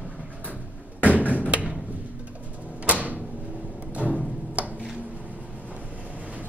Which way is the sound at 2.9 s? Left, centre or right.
Right.